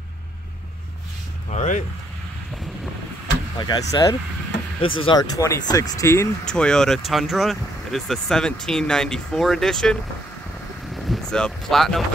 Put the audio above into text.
All right, like I said, this is our 2016 Toyota Tundra. It is the 1794 edition. It's a platinum.